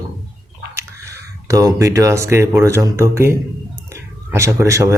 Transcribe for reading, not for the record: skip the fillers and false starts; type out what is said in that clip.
তো ভিডিও আজকে এ পর্যন্ত কি, আশা করি সবাই।